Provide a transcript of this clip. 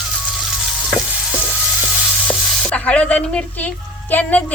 हळद आणि मिरची त्यांनाच.